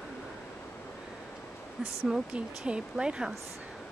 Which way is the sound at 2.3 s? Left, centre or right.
Right.